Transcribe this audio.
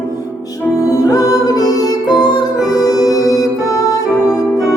Журавлі курликають.